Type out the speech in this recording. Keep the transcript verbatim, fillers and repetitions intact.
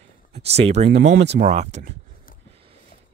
Savoring the moments more often.